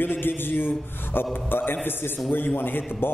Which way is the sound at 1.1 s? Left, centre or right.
Left.